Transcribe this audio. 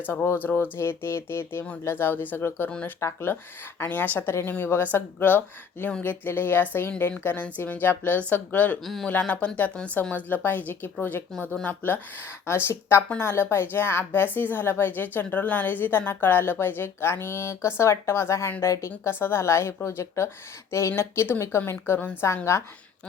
रोज रोज हे ते ते ते म्हटलं जाऊ दे, सगळं करूनच टाकलं. आणि अशा तऱ्हेने मी बघा सगळं लिहून घेतलेलं. हे असं इंडियन करन्सी म्हणजे आपलं सगळं मुलांना पण त्यातून समजलं पाहिजे की प्रोजेक्टमधून आपलं शिकता पण आलं पाहिजे, अभ्यासही झाला पाहिजे, जनरल नॉलेजही त्यांना कळालं पाहिजे. आणि कसं वाटतं माझा हँडरायटिंग, कसं झाला आहे प्रोजेक्ट, तेही नक्की तुम्ही कमेंट करून सांगा.